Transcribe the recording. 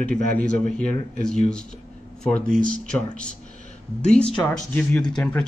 Values over here is used for these charts. These charts give you the temperature.